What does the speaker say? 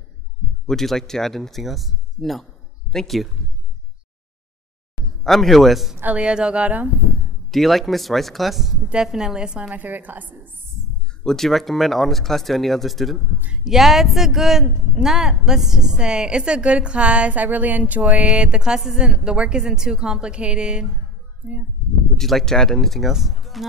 Would you like to add anything else? No. Thank you. I'm here with Aaliyah Delgado. Do you like Miss Rice's class? Definitely, it's one of my favorite classes. Would you recommend honors class to any other student? Yeah, it's a good, not, let's just say, it's a good class. I really enjoy it. The class isn't, the work isn't too complicated. Yeah. Would you like to add anything else? No.